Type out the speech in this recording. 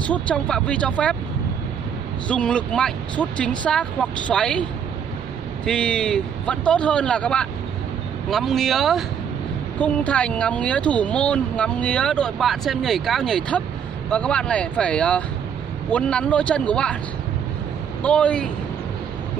Sút trong phạm vi cho phép, dùng lực mạnh, sút chính xác hoặc xoáy thì vẫn tốt hơn là các bạn ngắm nghía khung thành, ngắm nghía thủ môn, ngắm nghía đội bạn xem nhảy cao nhảy thấp, và các bạn lại phải uốn nắn đôi chân của bạn. Tôi